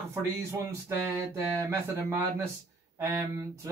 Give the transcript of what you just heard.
For these ones, the Method of Madness.